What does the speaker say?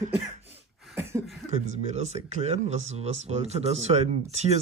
Können Sie mir das erklären? Was wollte das für ein Tier